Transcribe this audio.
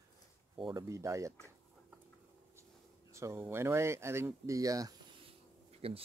for the bee diet. So anyway, I think the you can